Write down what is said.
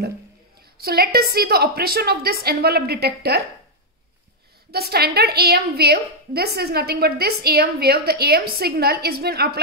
So let us see the operation of this envelope detector. The standard AM wave, this is nothing but this AM wave, the AM signal is been applied.